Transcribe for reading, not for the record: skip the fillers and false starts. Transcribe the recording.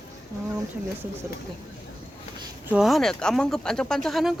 엄청 여성스럽고. 저 안에 까만 거 반짝반짝 하는.